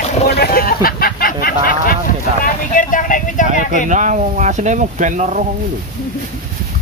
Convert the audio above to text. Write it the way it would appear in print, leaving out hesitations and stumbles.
Ngono. Setan, setan. Ora mikir cok nek kuwi cok yakin. Ayo Genah wong asline mung ben roh ngono lho.